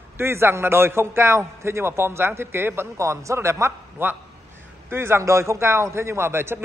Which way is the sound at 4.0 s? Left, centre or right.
Right.